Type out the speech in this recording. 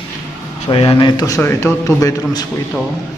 So ayan, ito, so ito two bedrooms po ito.